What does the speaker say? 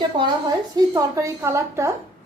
করা হয় সেই তরকারির কালারটা।